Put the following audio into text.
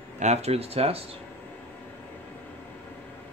After the test.